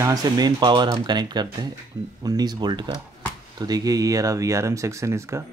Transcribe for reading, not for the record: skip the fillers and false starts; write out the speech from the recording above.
यहाँ से main power हम कनेक्ट करते हैं 19 वोल्ट का। तो देखिए ये रहा VRM section इसका।